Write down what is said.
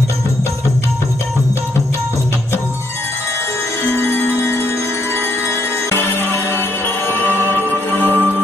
(no speech)